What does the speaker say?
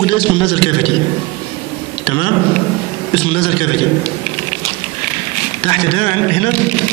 ده اسمه ال nasal cavity، تمام؟ اسمه ال nasal cavity. تحت ده هنا.